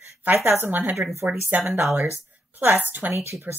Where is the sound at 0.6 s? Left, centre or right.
Right.